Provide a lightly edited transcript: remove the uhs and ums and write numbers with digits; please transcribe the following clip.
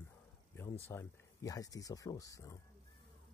Wiernsheim. Wie heißt dieser Fluss? Ne?